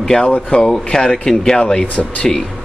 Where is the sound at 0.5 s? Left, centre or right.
Left.